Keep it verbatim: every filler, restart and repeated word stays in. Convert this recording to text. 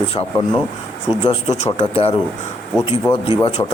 ছাপ্পান্ন, সূর্যাস্ত ছটা তেরো, প্রতিপদ দিবা ছটা।